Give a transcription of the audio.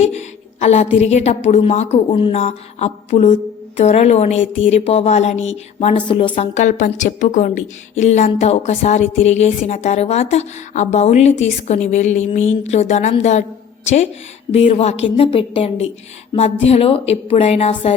అలా తిరిగేటప్పుడు మాకు ఉన్న అప్పులు త్వరలోనే తీరిపోవాలని మనసులో సంకల్పం చెప్పుకోండి. ఇల్లంతా ఒకసారి తిరిగేసిన తర్వాత ఆ బౌల్ని తీసుకొని వెళ్ళి మీ ఇంట్లో ధనం దాచే బీరువా కింద పెట్టండి. మధ్యలో ఎప్పుడైనా సరే.